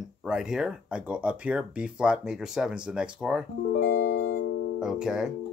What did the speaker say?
Right here, I go up here, B flat major 7 is the next chord. Okay.